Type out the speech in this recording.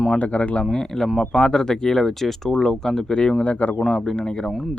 மாட்டை கறக்கலாமுங்க. இல்லை பாத்திரத்தை கீழே வச்சு ஸ்டூலில் உட்காந்து பெரியவங்க தான் கறக்கணும் அப்படின்னு நினைக்கிறவங்களும்.